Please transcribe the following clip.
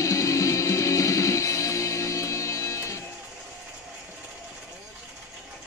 (no speech)